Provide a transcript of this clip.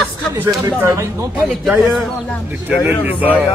D'ailleurs, L'éternel.